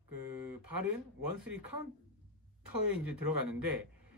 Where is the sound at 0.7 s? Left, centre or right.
Right.